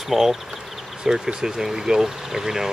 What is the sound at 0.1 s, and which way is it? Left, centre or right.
Speech, centre.